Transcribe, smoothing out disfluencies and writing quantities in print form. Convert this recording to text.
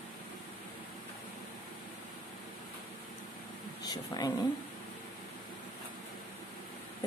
شوفوا عيني.